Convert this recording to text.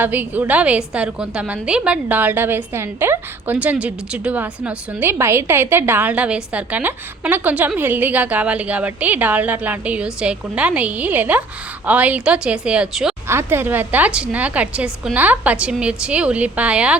అవి కూడా వేస్తారు కొంతమంది. బట్ డాల్డా వేస్తే అంటే కొంచెం జిడ్డు జిడ్డు వాసన వస్తుంది. బయట అయితే డాల్డా వేస్తారు, కానీ మనకు కొంచెం హెల్తీగా కావాలి కాబట్టి డాల్డా అట్లాంటివి యూజ్ చేయకుండా నెయ్యి లేదా ఆయిల్తో చేసేయచ్చు. ఆ తర్వాత చిన్నగా కట్ చేసుకున్న పచ్చిమిర్చి, ఉల్లిపాయ,